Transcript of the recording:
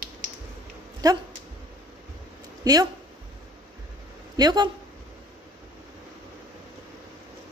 Come Leo, Leo come.